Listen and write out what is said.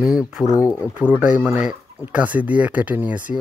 আমি পুরোটাই মানে কাঁচি দিয়ে কেটে নিয়েছি।